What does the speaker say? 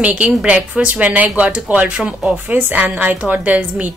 Making breakfast when I got a call from office and I thought there's meeting.